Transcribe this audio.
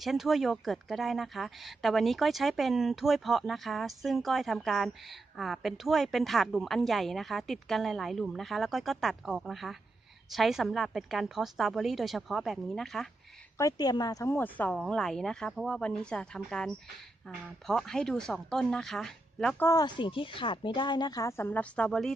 เช่นถ้วยโยเกิร์ตก็ได้นะคะ แต่วันนี้ก้อยใช้เป็นถ้วยเพาะนะคะ ซึ่งก้อยทำการ เป็นถ้วยเป็นถาดหลุมอันใหญ่นะคะ ติดกันหลาย ๆ หลุมนะคะ แล้วก้อยก็ตัดออกนะคะ ใช้สำหรับเป็นการเพาะสตรอเบอรี่โดยเฉพาะแบบนี้นะคะ ก้อยเตรียมมาทั้งหมด 2 ไหลนะคะ เพราะว่าวันนี้จะทำการ เพาะให้ดู 2 ต้นนะคะ แล้วก็สิ่งที่ขาดไม่ได้นะคะสำหรับสตรอเบอรี่